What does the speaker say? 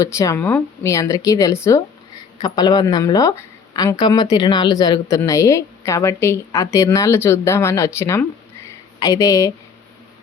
వచ్చాము. మీ అందరికీ తెలుసు, కప్పలబంధంలో అంకమ్మ తిరునాళ్ళు జరుగుతున్నాయి కాబట్టి ఆ తిరునాళ్ళు చూద్దామని వచ్చినాం. అయితే.